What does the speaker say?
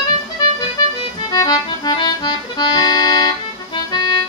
(no speech)